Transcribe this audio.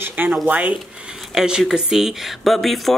And a white, as you can see. But before